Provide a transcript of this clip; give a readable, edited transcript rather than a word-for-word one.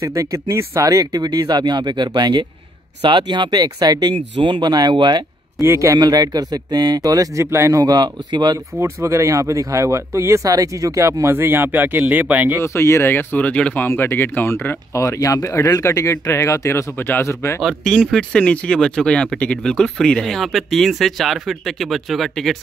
सकते हैं कितनी सारी एक्टिविटीज़ आप यहाँ पे कर पाएंगे। साथ यहाँ पे एक्साइटिंग जोन बनाया हुआ है, ये कैमल राइड कर सकते हैं, tallest zip line होगा, उसके बाद फूड्स वगैरह यहाँ पे दिखाया हुआ है। तो ये सारी चीज़ों के आप मज़े यहाँ पे आके ले पाएंगे। दोस्तों ये रहेगा सूरजगढ़ फार्म का टिकट काउंटर और यहाँ पे अडल्ट का टिकट रहेगा 1350 रुपये और 3 फीट से नीचे के बच्चों का यहाँ पे टिकट बिल्कुल फ्री रहेगा। यहाँ पे 3 से 4 फीट तक के बच्चों का टिकट।